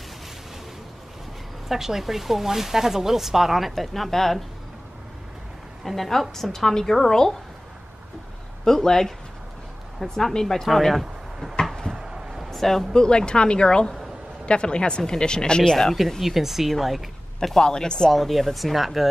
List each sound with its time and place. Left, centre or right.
1.7 s speech: centre
3.7 s speech: centre
5.9 s speech: centre
8.6 s speech: centre
11.4 s a sound: left
11.9 s a sound: right
12.4 s a sound: centre
12.9 s speech: left
16.2 s speech: centre
17.6 s speech: left
18.1 s speech: centre